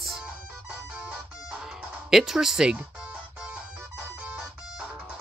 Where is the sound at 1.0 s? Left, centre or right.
Centre.